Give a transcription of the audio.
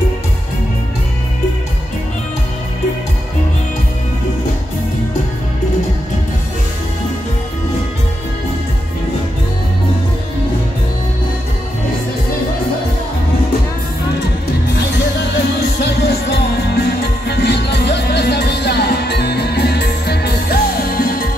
Ese sí, basta ya. Hay que darle mucho gusto mientras Dios presta vida.